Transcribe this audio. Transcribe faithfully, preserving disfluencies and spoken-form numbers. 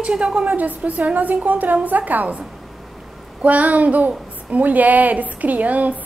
Então, como eu disse para o senhor, nós encontramos a causa. Quando mulheres, crianças,